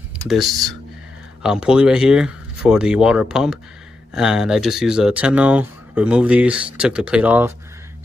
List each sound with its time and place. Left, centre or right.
0.3 s speech: centre